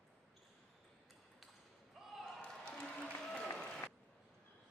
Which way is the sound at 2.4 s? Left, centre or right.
Centre.